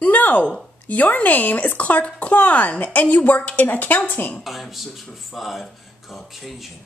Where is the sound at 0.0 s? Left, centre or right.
Left.